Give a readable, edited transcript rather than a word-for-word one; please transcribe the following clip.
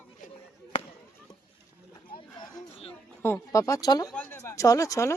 ও পাপা, চলো চলো চলো।